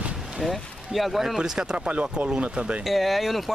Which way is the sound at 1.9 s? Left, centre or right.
Right.